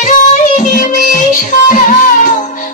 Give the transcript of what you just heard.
রয় নিমেষ।